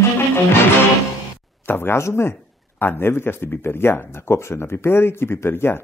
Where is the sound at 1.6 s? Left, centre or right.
Left.